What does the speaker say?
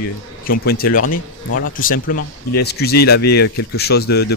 qui ont pointé leur nez. Voilà, tout simplement. Il est excusé, il avait quelque chose de